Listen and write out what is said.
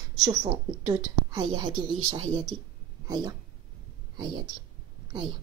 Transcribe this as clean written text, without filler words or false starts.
شوفوا الدود، هيا هذه عيشه، هي دي، هيا دي، هيا.